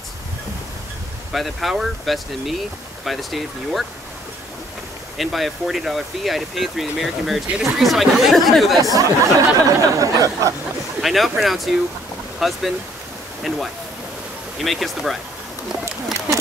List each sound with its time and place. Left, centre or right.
1.3 s speech: centre
5.1 s speech: centre
8.8 s speech: right
11.0 s speech: centre
14.6 s speech: centre